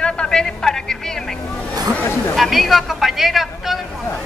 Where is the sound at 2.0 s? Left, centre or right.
Left.